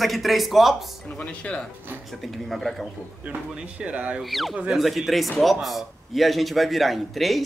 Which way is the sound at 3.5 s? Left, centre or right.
Centre.